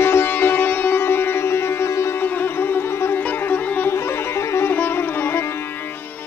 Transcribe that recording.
(no speech)